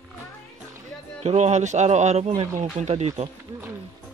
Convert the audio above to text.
Pero halos araw-araw po may pumupunta dito. Mm.